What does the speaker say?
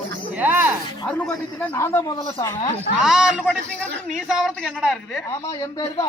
ஏன்? அருள் கோட்டை தின்னா நான் தான் முதல்ல சாவேன். நான் அருள் கோட்டை திங்கிறதுக்கு நீ சாவறதுக்கு என்னடா இருக்குது? ஆமா, என் பேரு தான்.